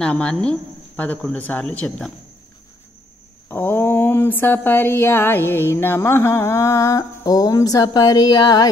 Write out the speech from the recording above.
నామాన్ని 11 సార్లు చెప్దాం. ఓం సపర్యాయై నమః. ఓం సపర్యాయ.